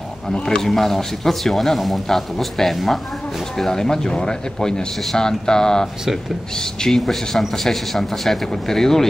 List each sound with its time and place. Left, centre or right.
0.6 s a man's voice: centre
3.5 s speech: centre